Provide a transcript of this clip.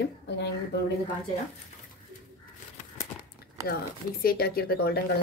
അത് ഞാൻ ഇപ്പോൾ ഇവിടെ നിന്ന് കാണിച്ചു തരാം. Mix ആക്കിയെടുത്ത golden colour.